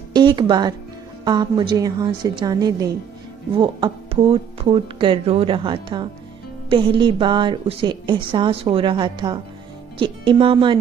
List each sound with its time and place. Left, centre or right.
0.1 s a woman's voice: centre